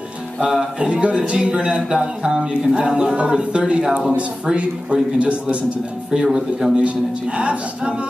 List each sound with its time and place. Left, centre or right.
0.4 s speech: centre
4.2 s speech: right
6.2 s speech: centre
6.8 s speech: right